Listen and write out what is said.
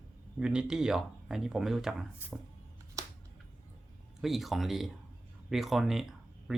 Unity เหรอ อันนี้ผมไม่รู้จักนะ เฮ้ยของดี Recon.